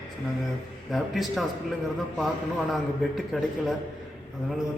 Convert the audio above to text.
So நாங்கள் Baptist ஹாஸ்பிட்டலுங்கிறத பார்க்கணும். ஆனால் அங்கே பெட்டு கிடைக்கல. அதனால் வந்து.